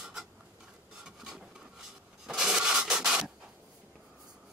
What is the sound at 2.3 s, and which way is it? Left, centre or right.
Rub, centre.